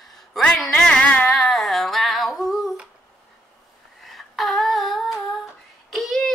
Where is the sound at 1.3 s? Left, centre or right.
Centre.